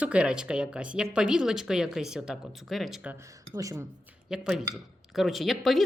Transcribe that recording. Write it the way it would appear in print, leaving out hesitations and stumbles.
Цукерочка якась, як повідлочка якась, отак от цукерочка. В общем, як повідло. Коротше, як повідло.